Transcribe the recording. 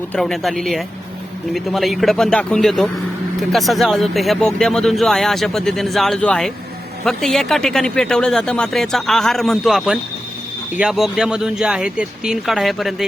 उतरवण्यात आलेली आहे. आणि मी तुम्हाला इकडं पण दाखवून देतो की कसा जाळ जातो. ह्या बोगद्यामधून जो आहे अशा पद्धतीने जाळ जो आहे फक्त एका ठिकाणी पेटवलं जातं, मात्र याचा आहार म्हणतो आपण. या बोगद्यामधून जे आहे ते 3 कढायापर्यंत.